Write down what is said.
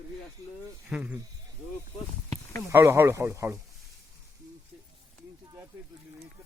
असलं जवळपास हळू हळू हळू हळू. 300 400.